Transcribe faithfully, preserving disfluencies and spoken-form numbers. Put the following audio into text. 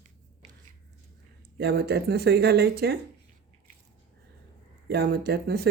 या मोत्यातनं सुई घालायची आहे, या मोत्यातनं सुई.